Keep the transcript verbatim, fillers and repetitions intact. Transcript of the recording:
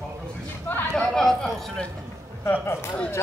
Já rád poslední.